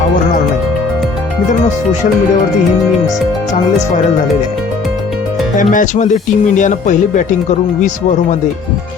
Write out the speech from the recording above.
आवरणार नाही. मित्रांनो, सोशल मीडियावरती हे मीम्स चांगलेच व्हायरल झालेले आहे. या मॅचमध्ये टीम इंडियानं पहिली बॅटिंग करून 20 ओव्हरमध्ये.